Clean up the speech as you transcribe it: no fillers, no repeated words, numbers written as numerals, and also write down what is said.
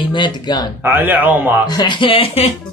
عماد كان. علي عمر.